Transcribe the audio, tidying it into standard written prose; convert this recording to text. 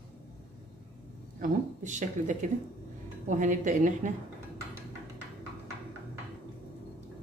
اهو بالشكل ده كده. وهنبدأ ان إحنا.